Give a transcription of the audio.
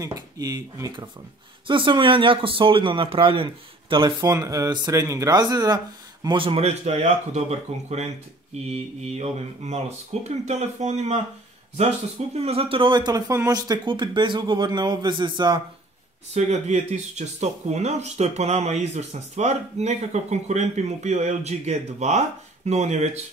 I mikrofon. Sve samo jedan jako solidno napravljen telefon srednjeg razreda. Možemo reći da je jako dobar konkurent i ovim malo skupljim telefonima. Zašto skupljima? Zato jer ovaj telefon možete kupiti bez ugovorne obveze za svega 2100 kuna, što je po nama izvrsna stvar. Nekakav konkurent bi mu bio LG G2, no on je već